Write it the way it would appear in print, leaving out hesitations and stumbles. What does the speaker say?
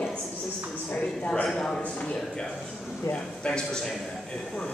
Subsistence for $8,000 a year. Yeah. Yeah. Thanks for saying that.